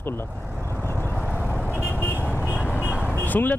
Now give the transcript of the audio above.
করলাম। শুনলে।